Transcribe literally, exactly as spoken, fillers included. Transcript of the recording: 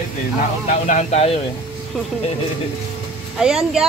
Eh, na- naunahan tayo eh. Ayan guys.